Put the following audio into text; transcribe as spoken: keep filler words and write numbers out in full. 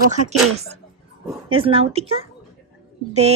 Roja, ¿qué es? ¿Es náutica? De